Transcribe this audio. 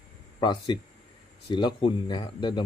ประสิทธิ์ ศิลคุณนะฮะได้ดำ